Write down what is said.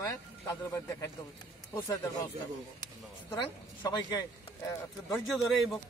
তাদের বাড়িতে খাদ্য পৌঁছে দেওয়ার ব্যবস্থা করবো। সুতরাং সবাইকে একটু ধৈর্য ধরে এই।